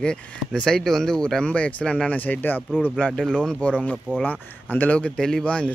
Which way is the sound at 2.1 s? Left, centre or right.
Left.